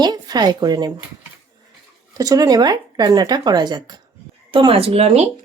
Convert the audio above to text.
Fry করে নেব। তো চলুন এবার রান্নাটা করা যাক। তো মাছগুলো আমি